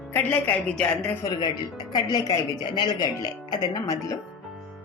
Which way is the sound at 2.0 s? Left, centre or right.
Left.